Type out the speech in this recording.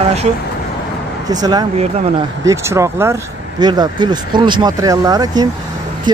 Mana shu kelsalar, bu yerda mana bekchiroqlar, bu yerda plyus qurilish materiallari, keyin.